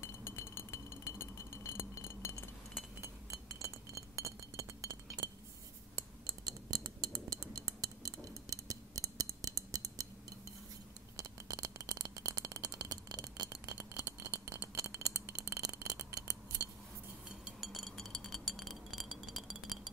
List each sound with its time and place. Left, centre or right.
0.0 s clink: left
3.0 s clink: right
6.2 s cutlery: right
11.1 s rattle: right
14.8 s a sound: right
17.5 s glass: centre